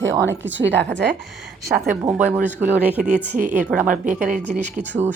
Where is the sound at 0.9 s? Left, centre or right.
Right.